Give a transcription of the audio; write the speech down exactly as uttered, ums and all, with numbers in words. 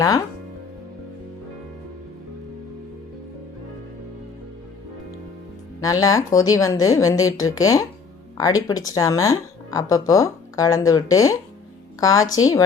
நல்லா கொதி வந்து வெந்துக்கிட்டு இருக்கு. அடி பிடிச்சிடாமல் அப்பப்போ கலந்து விட்டு காய்ச்சி.